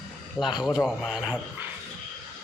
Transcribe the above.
รากเขาก็จะออกมานะครับ